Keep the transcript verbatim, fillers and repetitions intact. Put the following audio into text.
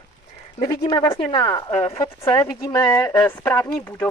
My vidíme vlastně na fotce, vidíme správní budovu.